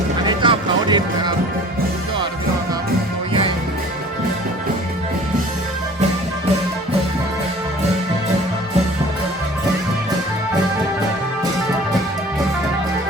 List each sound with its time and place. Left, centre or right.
0.3 s music: centre